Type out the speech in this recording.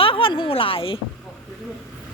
คนฮู้หลาย